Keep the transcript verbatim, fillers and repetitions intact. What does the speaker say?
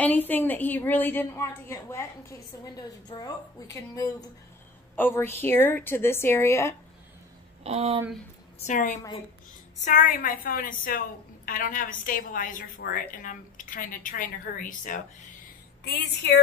Anything that he really didn't want to get wet in case the windows broke, we can move over here to this area. Um, sorry, my sorry, my phone is so, I don't have a stabilizer for it, and I'm kind of trying to hurry. So these here.